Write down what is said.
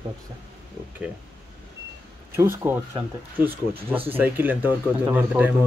Sir. Okay, చూసుకోవచ్చు అంతే. చూసుకోవచ్చు. జస్ట్ సైకిల్ ఎంతవరకు అవుతుంది, ఎంత టైం.